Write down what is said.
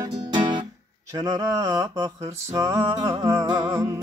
Kənara baxırsan.